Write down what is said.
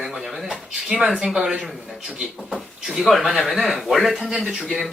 거냐면은 주기만 생각을 해주면 됩니다. 주기. 주기가 얼마냐면은 원래 탄젠트 주기는